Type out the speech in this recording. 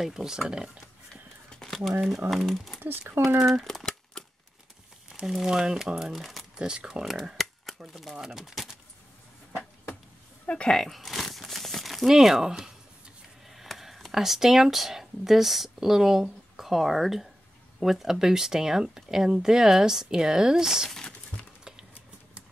Staples in it. One on this corner and one on this corner toward the bottom. Okay, now I stamped this little card with a BooStamp, and this is